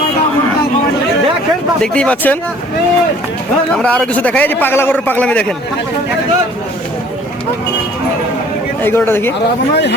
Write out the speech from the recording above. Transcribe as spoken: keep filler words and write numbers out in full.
দেখতেই পাচ্ছেন। আমরা আরো কিছু দেখাই। এই যে পাগলা গরুর পাগলামি দেখেন, এই গরুটা দেখি।